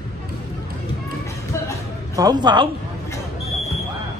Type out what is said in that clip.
Phỏng phỏng.